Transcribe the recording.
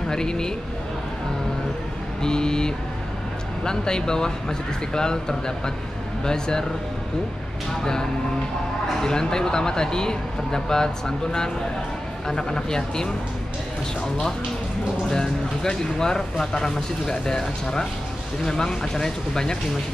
Hari ini di lantai bawah Masjid Istiqlal terdapat bazar buku, dan di lantai utama tadi terdapat santunan anak-anak yatim, Masya Allah. Dan juga di luar pelataran masjid juga ada acara. Jadi memang acaranya cukup banyak di Masjid.